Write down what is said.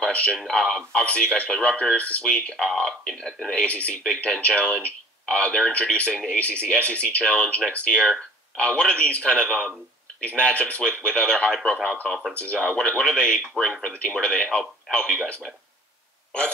Question. Obviously, you guys play Rutgers this week in the ACC Big Ten Challenge. They're introducing the ACC SEC Challenge next year. What are these kind of these matchups with other high-profile conferences? What do they bring for the team? What do they help you guys with? Well, I